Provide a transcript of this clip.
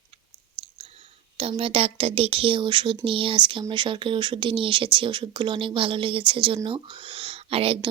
তো আমরা ডাক্তার দেখিয়ে ওষুধ নিয়ে আজকে আমরা সরকারি ওষুধই নিয়ে এসেছি। ওষুধগুলো অনেক ভালো লেগেছে জন্য আর একদম।